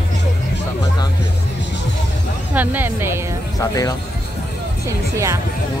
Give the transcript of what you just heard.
10蚊三條。係咩味啊？沙爹咯。試唔試啊？